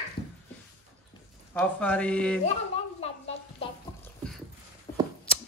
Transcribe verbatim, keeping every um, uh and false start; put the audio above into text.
آفرین.